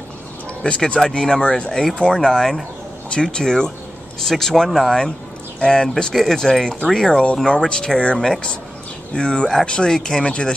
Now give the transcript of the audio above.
Biscuit's ID number is A4922619, and Biscuit is a 3-year-old Norwich Terrier mix who actually came into the